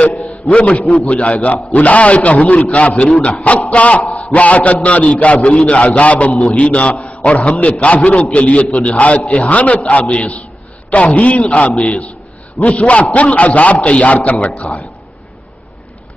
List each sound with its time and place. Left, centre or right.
0.2 s a man's voice: left